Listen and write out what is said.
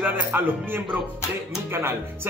A los miembros de mi canal.